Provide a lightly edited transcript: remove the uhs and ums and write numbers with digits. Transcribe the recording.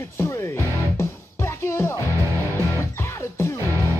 Tree. Back it up with attitude.